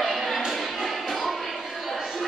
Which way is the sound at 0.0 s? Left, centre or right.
Centre.